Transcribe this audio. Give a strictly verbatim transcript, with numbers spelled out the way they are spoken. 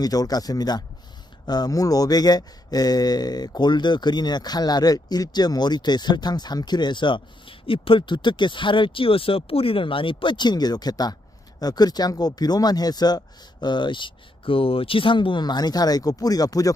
게 좋을 것 같습니다. 어, 물 오백에 에, 골드 그린이나 칼라를 일 점 오 리터에 설탕 삼 킬로그램에서 잎을 두텁게 살을 찌워서 뿌리를 많이 뻗치는 게 좋겠다. 어, 그렇지 않고 비료만 해서, 어, 시-, 그 지상부만 많이 자라있고 뿌리가 부족.